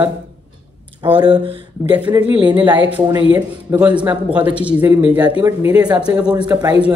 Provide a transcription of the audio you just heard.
और डेफिनेटली लेने लायक फ़ोन है ये, because इसमें आपको बहुत अच्छी चीज़ें भी मिल जाती है। बट मेरे हिसाब से अगर फ़ोन इसका प्राइस जो है।